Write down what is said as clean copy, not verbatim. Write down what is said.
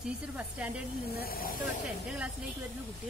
Teacher first സ്റ്റാൻഡേർഡിൽ നിന്ന് അടുത്ത വർഷം എന്റെ ക്ലാസ്സിലേക്ക് വരുന്ന കുട്ടികൾ.